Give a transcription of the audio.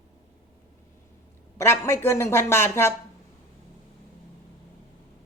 ปรับไม่เกิน 1,000 บาทครับ